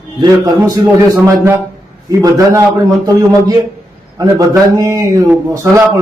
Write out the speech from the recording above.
જે કર્મશીલો છે સમાજના, એ બધાના આપણે મંતવ્યો માગીએ અને બધાની સલાહ પણ.